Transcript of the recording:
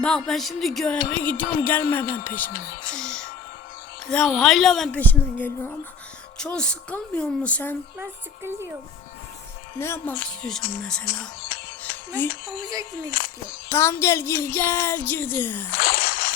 Bak ben şimdi göreve gidiyorum, gelme ben peşimden. Ya hala ben peşimden geliyorum ama çok sıkılmıyor musun sen? Ben sıkılıyorum. Ne yapmak istiyorsun mesela? Ben havuza girmek istiyorum. Tamam gel gir gel girdi.